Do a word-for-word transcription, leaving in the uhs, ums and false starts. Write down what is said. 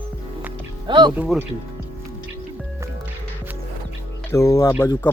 બધું પૂરું થયું. તો આ બાજુ.